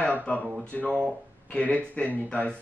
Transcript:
あったうちの系列店に対す。